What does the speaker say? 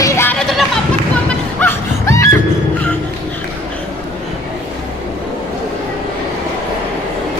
ಯಾರಾದ್ರೂ ನಮ್ಮ ಅಪ್ಪನ್ ಫೋನ್.